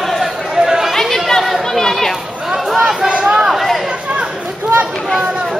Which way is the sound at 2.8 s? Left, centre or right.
Right.